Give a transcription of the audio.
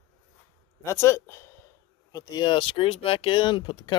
That's it. Put the screws back in, put the cover.